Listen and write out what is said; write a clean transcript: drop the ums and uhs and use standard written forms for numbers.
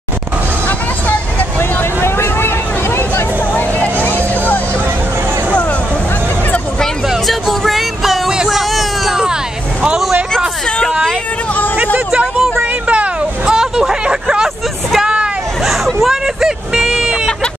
I'm gonna start to get wait. Whoa. Double rainbow. Double rainbow. All the way across the sky. All the way across the sky. It's a double rainbow all the way across the sky. What does it mean?